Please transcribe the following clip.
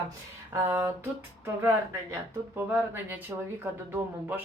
Тут повернення чоловіка додому. Боже.